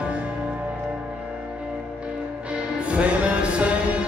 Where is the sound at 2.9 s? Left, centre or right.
Centre.